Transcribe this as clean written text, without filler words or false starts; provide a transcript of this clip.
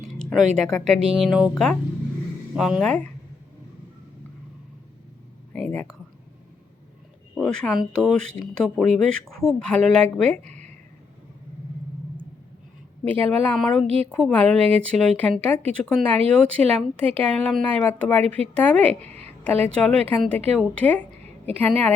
আর ওই দেখো একটা ডিঙি নৌকা গঙ্গায়, এই দেখো পুরো শান্ত স্নিগ্ধ পরিবেশ, খুব ভালো লাগবে। বিকালবেলা আমারও গিয়ে খুব ভালো লেগেছিলো ওইখানটা। কিছুক্ষণ দাঁড়িয়েও ছিলাম, থেকে আমি বললাম না এবার তো বাড়ি ফিরতে হবে, তাহলে চলো এখান থেকে উঠে এখানে আর।